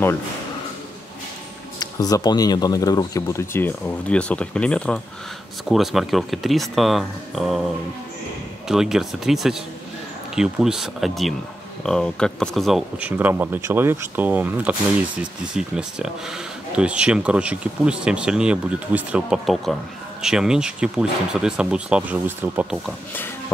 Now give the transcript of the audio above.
0. Заполнение данной гравировки будет идти в 0,02 мм. Скорость маркировки 300, килогерцы 30, Q-пульс 1. Как подсказал очень грамотный человек, что, ну, так оно есть здесь в действительности. То есть, чем короче Q-пульс, тем сильнее будет выстрел потока. Чем меньше Q-пульс, тем, соответственно, будет слабже выстрел потока.